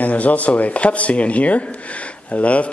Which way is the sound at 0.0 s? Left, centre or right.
Left.